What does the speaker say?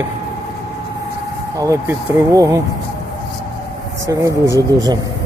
Але під тривогу це не дуже-дуже.